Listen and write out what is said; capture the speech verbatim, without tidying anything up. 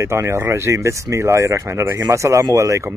Rajim. Bismillahirrahmanirrahim. Assalamu alaikum.